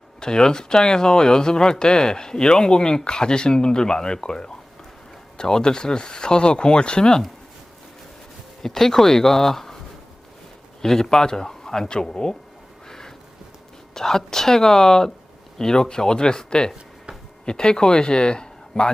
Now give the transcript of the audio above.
자, 연습장에서 연습을 할 때 이런 고민 가지신 분들 많을 거예요. 자, 어드레스를 서서 공을 치면 이 테이크어웨이가 이렇게 빠져요. 안쪽으로. 자, 하체가 이렇게 어드레스 때 이 테이크어웨이 시에 많이